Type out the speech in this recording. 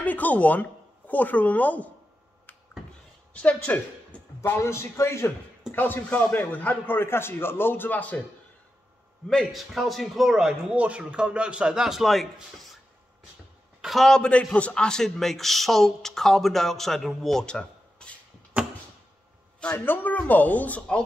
Chemical one, quarter of a mole. Step two, balanced equation. Calcium carbonate with hydrochloric acid, you've got loads of acid. Makes calcium chloride and water and carbon dioxide. That's like carbonate plus acid makes salt, carbon dioxide and water. Right, number of moles of